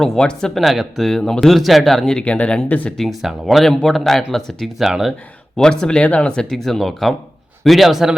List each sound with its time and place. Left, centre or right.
0.0 s speech: centre
0.5 s speech: centre
1.1 s speech: centre
2.1 s speech: left
2.6 s speech: left
3.0 s speech: centre
4.8 s speech: centre
5.5 s speech: centre
6.5 s speech: centre